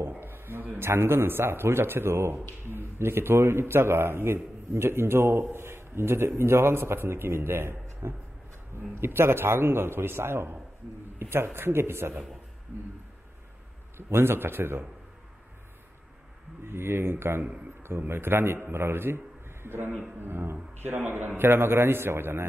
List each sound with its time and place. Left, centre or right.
0.1 s a man's voice: right
13.9 s a man's voice: right
16.6 s a man's voice: right